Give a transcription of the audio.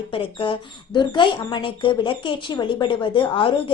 இருக்கு. துர்கை அம்மனுக்கு விளக்கேற்றி வழிபடுவது ஆரோக்கிய.